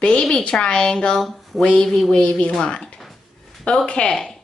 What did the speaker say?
Baby triangle, wavy, wavy line. Okay.